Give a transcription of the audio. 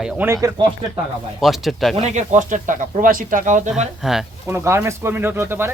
অনেকের কষ্টের টাকা ভাই, কষ্টের টাকা, অনেকের কষ্টের টাকা, প্রবাসীর টাকা হতে পারে, হ্যাঁ, কোনো গার্মেন্টস কর্মীর হতে পারে।